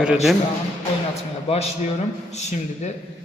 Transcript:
Görelim. Oynatmaya başlıyorum. Şimdi de.